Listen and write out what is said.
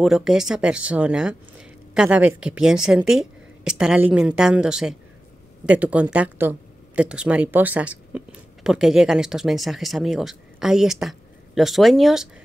Seguro que esa persona, cada vez que piense en ti, estará alimentándose de tu contacto, de tus mariposas, porque llegan estos mensajes, amigos. Ahí está. Los sueños.